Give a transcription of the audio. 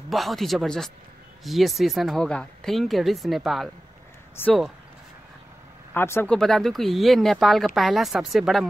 बहुत ही ज़बरदस्त ये सेशन होगा, थिंक रिच नेपाल। सो आप सबको बता दूं कि ये नेपाल का पहला सबसे बड़ा।